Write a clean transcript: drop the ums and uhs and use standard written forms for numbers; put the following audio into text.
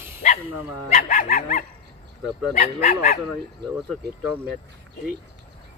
Nó mà tập lên để nó lo cho nó lỡ cho cái cho mẹ chị.